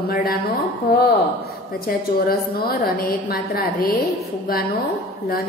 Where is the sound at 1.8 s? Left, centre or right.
Left.